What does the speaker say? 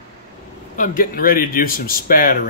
I'm getting ready to do some spattering.